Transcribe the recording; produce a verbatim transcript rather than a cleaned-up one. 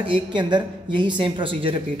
एक के अंदर यही same procedure repeat.